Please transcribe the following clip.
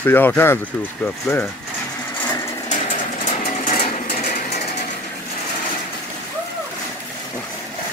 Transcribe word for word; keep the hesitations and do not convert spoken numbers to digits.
See all kinds of cool stuff there.